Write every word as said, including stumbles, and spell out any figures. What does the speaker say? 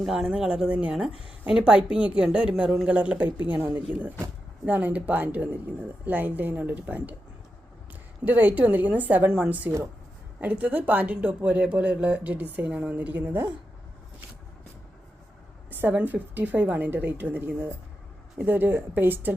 കാണുന്ന കളർ തന്നെയാണ്. അതിന് പൈപ്പിംഗ് ഒക്കെ ഉണ്ട്. ഒരു മെറൂൺ കളറിലെ പൈപ്പിംഗ് ആണ് വന്നിരിക്കുന്നത്. ഇതാണ് അതിന്റെ പാൻറ്റ് വന്നിരിക്കുന്നത്. Line ലൈനുള്ളൊരു pant. ഇതിന്റെ റേറ്റ് വന്നിരിക്കുന്നത് seven one zero. അടുത്തത് പാൻറ്റും ടോപ്പും ഒരേപോലെയുള്ള ഒരു ഡിസൈനാണ് വന്നിരിക്കുന്നത്. Seven fifty five ആണ് ഇതിന്റെ റേറ്റ് വന്നിരിക്കുന്നത്. ഇതൊരു പേസ്റ്റൽ.